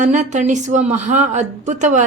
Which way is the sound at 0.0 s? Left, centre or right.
Right.